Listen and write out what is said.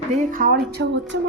দেখে খাওয়ার ইচ্ছা হচ্ছে।